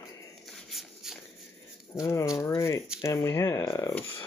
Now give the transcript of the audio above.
Alright, and we have